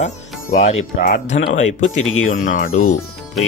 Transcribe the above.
వారి ప్రార్థన వైపు తిరిగి ఉన్నాడు.